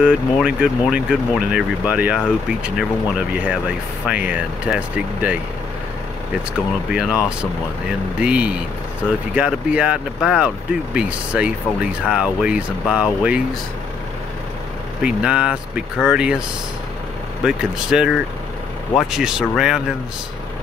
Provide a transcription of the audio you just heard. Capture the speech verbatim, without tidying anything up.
Good morning, good morning, good morning, everybody. I hope each and every one of you have a fantastic day. It's gonna be an awesome one indeed. So if you gotta be out and about, do be safe on these highways and byways. Be nice, be courteous, be considerate, watch your surroundings.